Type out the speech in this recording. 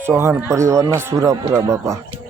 ચૌહાણ પરિવારના સુરાપુરા બાપા.